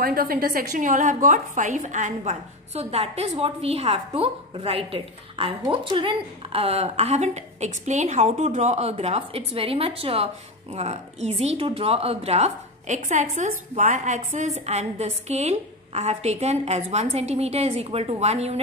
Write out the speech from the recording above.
Point of intersection you all have got 5 and 1. So that is what we have to write it. I hope children, I haven't explained how to draw a graph. It's very much easy to draw a graph. X-axis, y-axis and the scale I have taken as 1 centimeter is equal to 1 unit.